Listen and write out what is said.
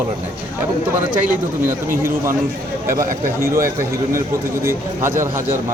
বলার নাই। এবং তোমার চাইলেই তো তুমি না, তুমি হিরো মানুষ, এবং একটা হিরো একটা হিরোইনের প্রতি যদি হাজার হাজার।